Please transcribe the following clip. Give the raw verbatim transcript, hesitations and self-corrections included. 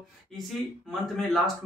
इसी मंथ में लास्ट।